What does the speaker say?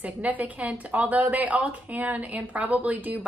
Significant, although they all can and probably do.